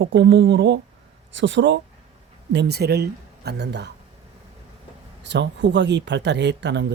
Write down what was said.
콧구멍으로 스스로 냄새를 맡는다. 그렇죠? 후각이 발달했다는.